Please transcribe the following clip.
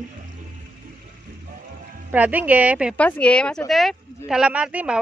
Berarti nggih bebas nggih, maksudnya dalam arti.